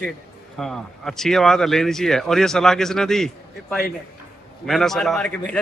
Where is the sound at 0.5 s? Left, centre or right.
Centre.